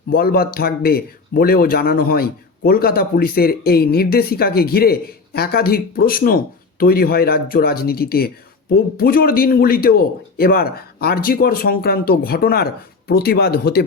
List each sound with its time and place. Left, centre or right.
0.1 s speech: left